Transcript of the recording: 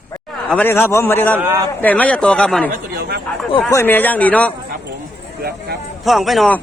เอาสวัสดีครับผมสวัสดีครับ ได้มาจากตัวครับมานี่ ตัวเดียวครับ โอ้ค่อยแม่ย่างดีเนาะ ครับผมเผือกครับ ท้องไปเนาะ